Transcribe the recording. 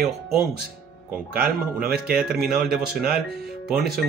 11. Con calma, una vez que haya terminado el devocional, pon eso en